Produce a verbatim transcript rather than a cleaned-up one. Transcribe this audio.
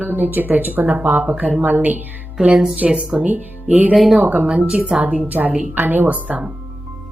నుంచి తెచ్చుకున్న పాపకర్మల్ని క్లెన్స్ చేసుకుని ఏదైనా ఒక మంచి సాధించాలి అనే వస్తాము.